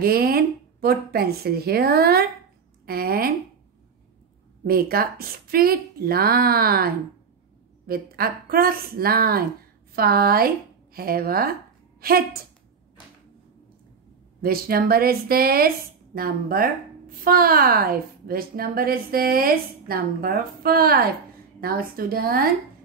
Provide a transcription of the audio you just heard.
Again, put pencil here and make a straight line with a cross line. 5, have a hat. Which number is this? Number 5. Which number is this? Number 5. Now student,